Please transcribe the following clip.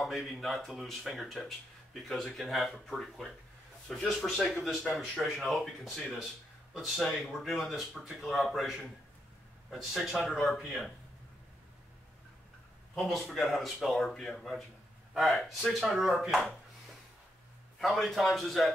Maybe not to lose fingertips, because it can happen pretty quick. So just for sake of this demonstration, I hope you can see this. Let's say we're doing this particular operation at 600 RPM. Almost forgot how to spell RPM, imagine that. All right, 600 RPM. How many times is that?